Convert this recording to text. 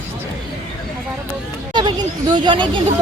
তবে কিন্তু দুজনে কিন্তু।